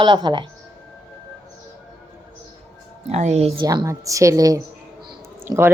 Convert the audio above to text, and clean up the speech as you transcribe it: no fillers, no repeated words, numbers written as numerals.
গলা ফালায়। আর এই যে আমার ছেলে ঘরে।